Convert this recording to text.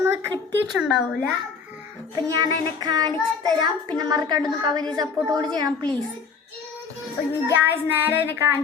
കിട്ടിയിട്ടുണ്ടാവൂല. അപ്പം ഞാൻ അതിനെ കാണിച്ചു തരാം. പിന്നെ മറക്കാണ്ടൊന്ന് കമൻറ്റ് സപ്പോർട്ട് കൂടി ചെയ്യണം പ്ലീസ്. ഗായ്സ്, നേരെ അതിനെ കാണിച്ചു.